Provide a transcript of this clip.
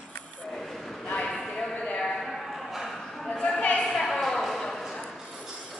Good. Nice. Get over there. That's okay, Steph. Oh.